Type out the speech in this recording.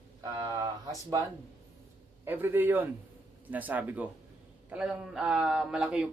Husband, everyday yon sinasabi ko. Talagang malaki yung